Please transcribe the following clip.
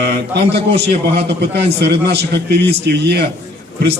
Там також є багато питань. Серед наших активістів є.